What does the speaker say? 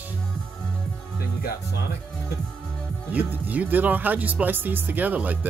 Then you got Sonic. You did all. How'd you splice these together like that?